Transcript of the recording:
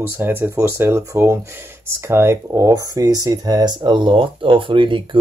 Headset for cell phone, Skype, Office. It has a lot of really